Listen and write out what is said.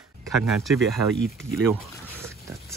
看看这边还有一滴溜。